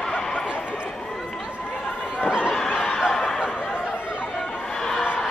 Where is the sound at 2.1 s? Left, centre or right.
Right.